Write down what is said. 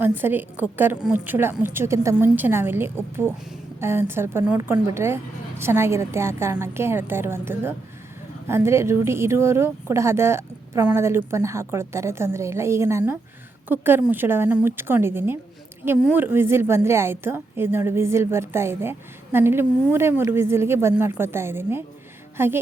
ಒಂದ್ಸರಿ ಕುಕ್ಕರ್ ಮುಚ್ಚೋಕ್ಕಿಂತ ಮುಂಚೆ ನಾವಿಲ್ಲಿ ಉಪ್ಪು ಒಂದು ಸ್ವಲ್ಪ ನೋಡ್ಕೊಂಡ್ಬಿಟ್ರೆ ಚೆನ್ನಾಗಿರುತ್ತೆ. ಆ ಕಾರಣಕ್ಕೆ ಹೇಳ್ತಾ ಇರುವಂಥದ್ದು. ಅಂದರೆ ರೂಢಿ ಇರುವವರು ಕೂಡ ಹದ ಪ್ರಮಾಣದಲ್ಲಿ ಉಪ್ಪನ್ನು ಹಾಕ್ಕೊಳ್ತಾರೆ, ತೊಂದರೆ ಇಲ್ಲ. ಈಗ ನಾನು ಕುಕ್ಕರ್ ಮುಚ್ಚಳವನ್ನು ಮುಚ್ಕೊಂಡಿದ್ದೀನಿ. ಹೀಗೆ 3 ವಿಸಿಲ್ ಬಂದರೆ ಆಯಿತು. ಇದು ನೋಡಿ, ವಿಸಿಲ್ ಬರ್ತಾ ಇದೆ. ನಾನಿಲ್ಲಿ ಮೂರೇ ಮೂರು ವಿಸಿಲ್ಗೆ ಬಂದ್ ಮಾಡ್ಕೊಳ್ತಾ ಇದ್ದೀನಿ. ಹಾಗೆ.